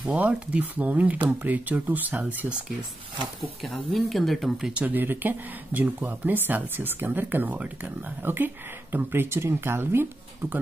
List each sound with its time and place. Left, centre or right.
0.0 s speech: right
3.3 s speech: centre
4.7 s speech: right